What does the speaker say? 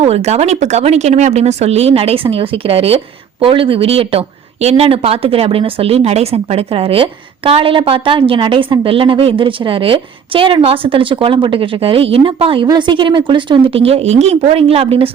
ஒரு கவனிப்பு கவனிக்கணுமே அப்படின்னு சொல்லி நடேசன் யோசிக்கிறாரு. பொழுது விடியட்டும், என்னன்னு பாத்துக்கிறேன் அப்படின்னு சொல்லி நடேசன் படுக்கிறாரு. காலையில பார்த்தா இங்க நடேசன் வெள்ளனவே எந்திரிச்சிறாரு. சேரன் வாச தெளிச்சு கோலம் போட்டுக்கிட்டு இருக்காரு. என்னப்பா இவ்வளவு சீக்கிரமே குளிச்சுட்டு வந்துட்டீங்க, எங்கேயும் போறீங்களா அப்படின்னு.